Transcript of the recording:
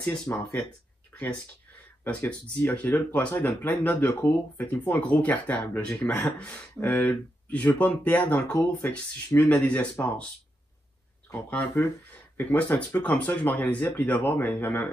En fait, presque. Parce que tu te dis, OK, là, le professeur, il donne plein de notes de cours, fait qu'il me faut un gros cartable, logiquement. Je veux pas me perdre dans le cours, fait que je suis mieux de mettre des espaces. Tu comprends un peu? Fait que moi, c'est un petit peu comme ça que je m'organisais, puis les devoirs, ben,